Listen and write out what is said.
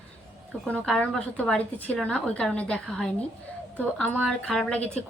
তো কোনো কারণবশত বাড়িতে ছিল না, ওই কারণে দেখা হয়নি। তো আমার খারাপ লেগেছে।